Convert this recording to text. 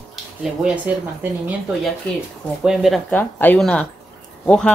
Le voy a hacer mantenimiento, ya que como pueden ver acá hay una hoja.